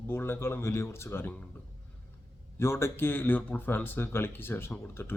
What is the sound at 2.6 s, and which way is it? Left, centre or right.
Speech, left.